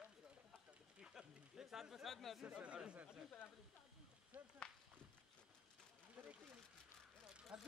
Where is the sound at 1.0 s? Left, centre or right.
Centre.